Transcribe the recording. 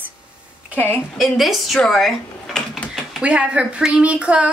Okay, in this drawer, we have her preemie clothes.